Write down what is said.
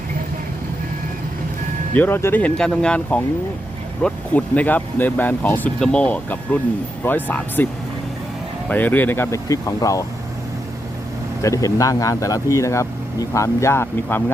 เดี๋ยวเราจะได้เห็นการทำงานของรถขุดนะครับ ในแบรนด์ของซูมิโตโมกับรุ่น 130 ไปเรื่อยนะครับในคลิปของเรา จะได้เห็นหน้างานแต่ละที่นะครับ มีความยากมีความ